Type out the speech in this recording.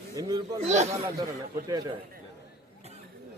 8 రూపాయలు 3 సార్లు అంటారన్న కొట్టేయటమే.